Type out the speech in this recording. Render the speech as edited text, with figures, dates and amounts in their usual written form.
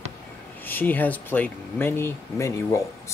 She has played many, many roles.